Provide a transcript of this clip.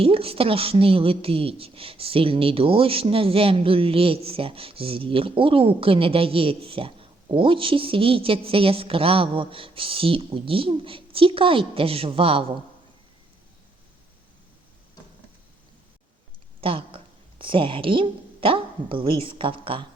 Страшний летить, сильний дощ на землю ллється, звір у руки не дається, очі світяться яскраво, всі у дім тікайте жваво. Так, це грім та блискавка.